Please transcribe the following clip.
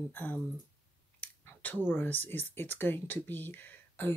Taurus is it's going to be